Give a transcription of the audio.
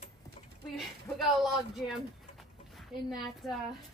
We got a log jam in that.